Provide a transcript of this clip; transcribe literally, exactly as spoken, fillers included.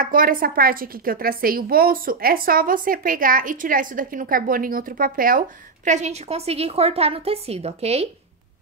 Agora, essa parte aqui que eu tracei o bolso, é só você pegar e tirar isso daqui no carbono em outro papel, pra gente conseguir cortar no tecido, ok?